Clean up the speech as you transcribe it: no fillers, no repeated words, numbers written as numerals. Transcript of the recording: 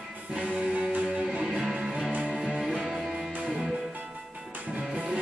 (no speech)